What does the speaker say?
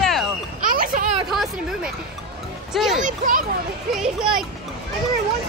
I was on a constant movement. Dude. The only problem is like, if we're in one